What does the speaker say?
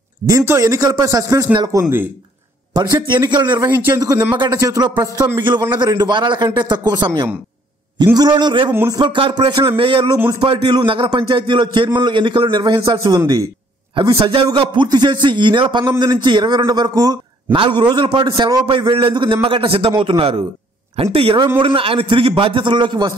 దీంతో ఎన్నికలపై సస్పెన్స్ నెలకొంది. పరిషత్ ఎన్నికలు నిర్వహించేందుకు నిమ్మగడ్డ చేతిలో ప్రస్తుతం మిగిలి ఉన్నది 2 వారాల కంటే తక్కువ సమయం. ఇందులోనూ రేపు మున్సిపల్ కార్పొరేషన్ల మేయర్లు, మున్సిపాలిటీలు, నగర పంచాయతీల చైర్మన్లు ఎన్నికలు నిర్వహించాల్సి ఉంది. అవి సజావుగా పూర్తి చేసి ఈ నెల 19 నుంచి 22 వరకు 4 రోజుల పాటు సెలవుపై వెళ్లేందుకు నిమ్మగడ్డ సిద్ధమవుతున్నారు. అంటే 23న ఆయన తిరిగి బాధ్యతల్లోకి వస్తారు.